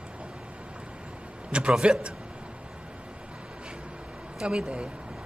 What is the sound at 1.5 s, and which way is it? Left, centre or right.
Speech, right.